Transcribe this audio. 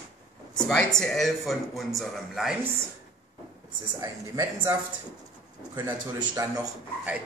2 cl von unserem Limes. Das ist ein Limettensaft. Wir können natürlich dann noch